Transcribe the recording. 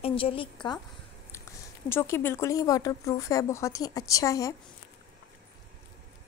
Angelic का, जो कि बिल्कुल ही वाटरप्रूफ है, बहुत ही अच्छा है।